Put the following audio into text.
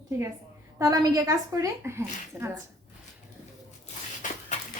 ঠিক আছে, তাহলে আমি গিয়ে কাজ করি। হ্যাঁ, আচ্ছা। আচ্ছা।